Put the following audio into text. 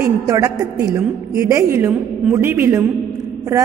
தொடக்கத்திலும் இடையிலும் முடிவிலும்.